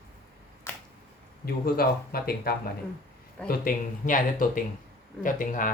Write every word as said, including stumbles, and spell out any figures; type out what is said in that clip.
อยู่คือเก่ามาเต็งต่ำมาเนี่ย อืมไป ตัวเต็งง่ายแต่ตัวเต็ง อืม เจ้าเต็งหา